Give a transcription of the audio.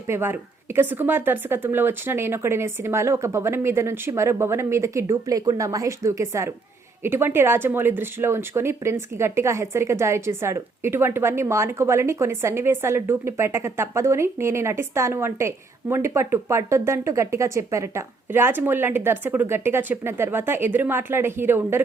చెప్పేవారు. ఇక సుకుమార్ దర్శకత్వంలో వచ్చిన నేనొక్కడినే సినిమాలో ఒక భవనం మీద నుంచి మరో భవనం మీదకి డూప్ లేకుండా మహేష్ దూకేశారు. ఇటువంటి రాజమౌళి దృష్టిలో ఉంచుకొని ప్రిన్స్ కి గట్టిగా హెచ్చరిక జారీ చేశాడు. ఇటువంటివన్నీ మానుకోవాలని, కొన్ని సన్నివేశాల్లో డూప్ ని పెట్టక తప్పదు అని, నేనే నటిస్తాను అంటే మొండిపట్టు పట్టొద్దంటూ గట్టిగా చెప్పారట. రాజమౌళి లాంటి దర్శకుడు గట్టిగా చెప్పిన తర్వాత ఎదురు మాట్లాడే హీరో ఉండరు.